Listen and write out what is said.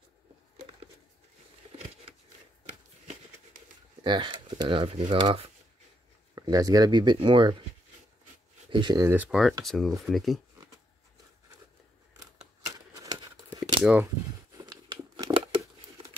Yeah, everything fell off. Guys, you gotta be a bit more patient in this part. It's a little finicky. There you go.